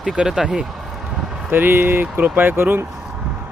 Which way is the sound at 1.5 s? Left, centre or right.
Right.